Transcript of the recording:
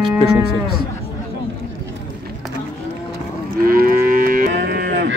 45 18.